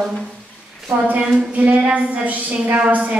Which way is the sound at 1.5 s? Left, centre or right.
Right.